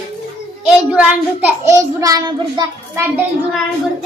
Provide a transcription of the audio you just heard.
ए जुड़ान बिरता, ए जुड़ान बिरता, पैदल जुड़ान बिरता।